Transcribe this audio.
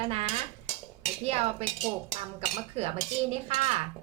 แล้วนะ เดี๋ยวพี่เอาไปโขลกตำกับมะเขือเมื่อกี้นี้ค่ะ